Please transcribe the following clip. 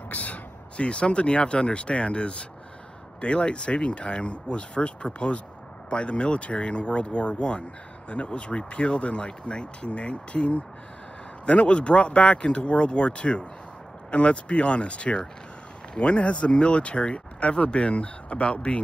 See, something you have to understand is daylight saving time was first proposed by the military in World War I. Then it was repealed in like 1919. Then it was brought back into World War II. And let's be honest here, when has the military ever been about being